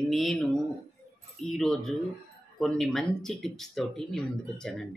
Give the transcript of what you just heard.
నేను ఈరోజు కొన్ని మంచి టిప్స్ తోటి మీ ముందుకు వచ్చానండి.